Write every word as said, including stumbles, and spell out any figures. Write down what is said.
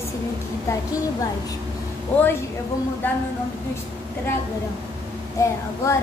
Esse link que tá aqui embaixo. Hoje eu vou mudar meu nome do Instagram. É, agora.